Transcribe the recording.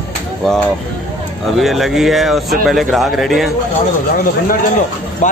वाह, अभी ये लगी है, उससे पहले ग्राहक रेडी हैं। जाने दो, जाने दो, भंडार चलो।